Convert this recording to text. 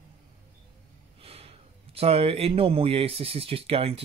So in normal use, this is just going to